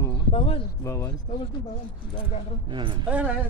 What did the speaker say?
Bawal. Bawal. Bawal to, bawal. Dahan-dahan. Ah. Ayan, ayan.